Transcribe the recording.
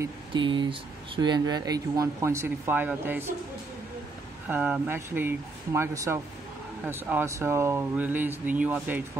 The 381.65 updates. Actually, Microsoft has also released the new update.